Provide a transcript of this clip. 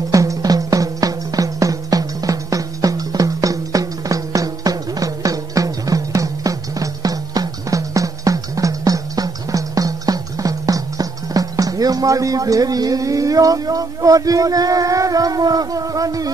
હે મારી ભેરીઓ ઓઢીને રમવાની.